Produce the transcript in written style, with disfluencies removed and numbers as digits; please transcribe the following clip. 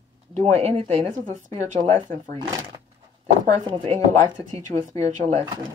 doing anything. This was a spiritual lesson for you. This person was in your life to teach you a spiritual lesson.